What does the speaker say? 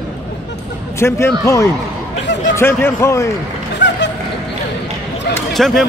Champion point. Champion point. Champion.